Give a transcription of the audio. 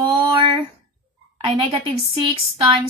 Negative 6 times